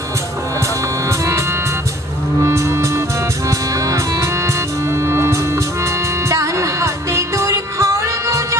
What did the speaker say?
ডান হাতে তোর খড়গ।